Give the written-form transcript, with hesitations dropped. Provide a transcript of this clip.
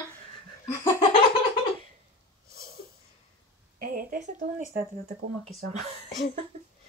Ei, ettei sitä tunnista, että te olette kummakin sama.